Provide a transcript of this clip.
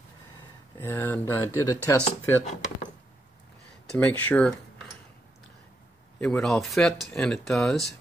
And I did a test fit to make sure it would all fit, and it does.